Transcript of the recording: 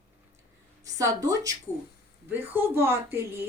В садочку вихователі.